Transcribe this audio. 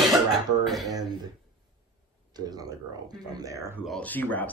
The rapper, and there's another girl from there who all she raps.